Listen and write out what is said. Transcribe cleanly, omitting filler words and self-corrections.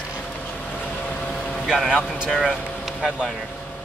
We've got an Alcantara headliner.